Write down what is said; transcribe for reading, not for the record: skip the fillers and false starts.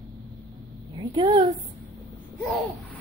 There he goes.